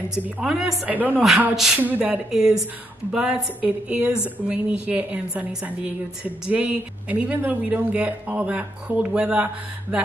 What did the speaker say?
And to be honest, I don't know how true that is, but it is rainy here in sunny San Diego today. And even though we don't get all that cold weather that